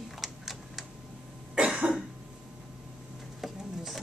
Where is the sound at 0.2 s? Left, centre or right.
Centre.